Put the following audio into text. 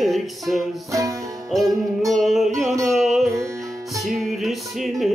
Söz, anlayana sivrisinek.